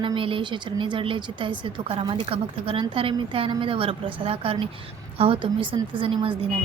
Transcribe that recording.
मेले ईशचरणी जडले चित्त ऐसे तुकारामादिक भक्त ग्रंथारे मी तया नमिता वरप्रसादा कारणी. अहो तुम्ही संत जनी मज दीना.